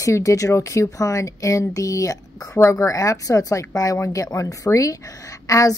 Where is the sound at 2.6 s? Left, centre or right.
Left.